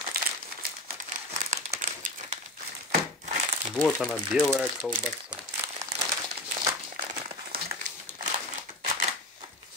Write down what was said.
Вот она, белая колбаса.